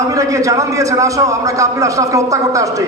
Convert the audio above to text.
সাহাবীরা গিয়ে জানান দিয়েছেন, আসো আমরা কাব বিন আশরাফকে হত্যা করতে আসছি।